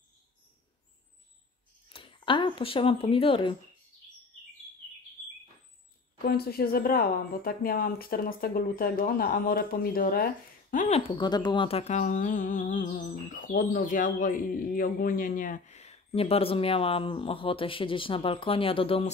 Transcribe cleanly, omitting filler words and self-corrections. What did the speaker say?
A, posiałam pomidory. W końcu się zebrałam, bo tak miałam 14 lutego na Amore Pomidore. Ale pogoda była taka chłodno wiało i ogólnie nie bardzo miałam ochotę siedzieć na balkonie, a do domu.